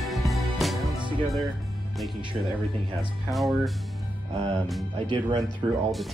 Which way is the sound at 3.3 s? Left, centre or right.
Centre.